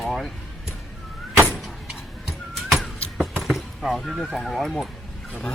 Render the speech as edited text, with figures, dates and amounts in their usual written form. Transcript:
200เสาร์อาทิตย์เนี่ย200หมด